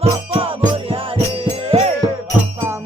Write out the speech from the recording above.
बाप्पा मोरया रे. बाप्पा.